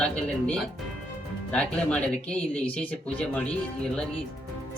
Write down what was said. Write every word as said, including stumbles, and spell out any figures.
ದಾಖಲೆಯಲ್ಲಿ ದಾಖಲೆ ಮಾಡೋದಕ್ಕೆ ಇಲ್ಲಿ ವಿಶೇಷ ಪೂಜೆ ಮಾಡಿ ಎಲ್ಲರಿಗೆ.